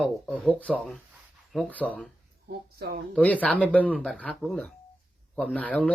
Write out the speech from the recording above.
62 62 62 ตัวที่สามไปเบิ่งบัดหักลงเด้อ ความหน้าลงเด้อ